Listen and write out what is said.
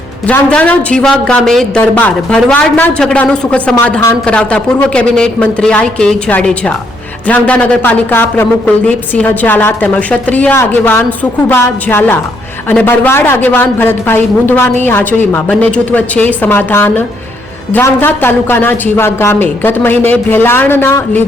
ધ્રાંગધ્રાના જીવા ગામે દરબાર ભરવાડના ઝઘડાનું સુખદ સમાધાન કરાવતા પૂર્વ કેબિનેટ મંત્રી આઈ કે જાડેજા, ધ્રાંગધ્રા નગરપાલિકા પ્રમુખ કુલદીપસિંહ ઝાલા તેમજ ક્ષત્રિય આગેવાન સુખુભા ઝાલા અને ભરવાડ આગેવાન ભરતભાઈ મુંધવાની હાજરીમાં બંને જૂથ વચ્ચે સમાધાન. ધ્રાંગધ્રા તાલુકાના જીવા ગામે ગત મહિને ભેલાણના લીધે.